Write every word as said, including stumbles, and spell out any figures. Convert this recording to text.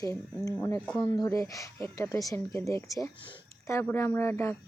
অনেকক্ষণ ধরে একটা পেশেন্টকে দেখছে। তারপরে আমরা ডাক।